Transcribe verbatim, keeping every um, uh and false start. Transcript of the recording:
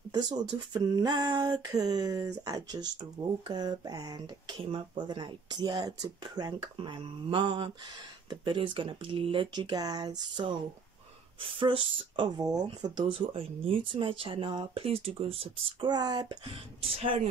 This will do for now because I just woke up and came up with an idea to prank my mom. The video is gonna be lit, you guys. So first of all, for those who are new to my channel, please do go subscribe, turn